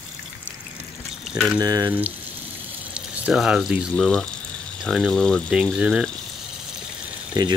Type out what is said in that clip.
And then still has these little tiny little dings in it. They just